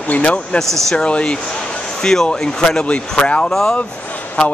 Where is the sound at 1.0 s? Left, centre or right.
Left.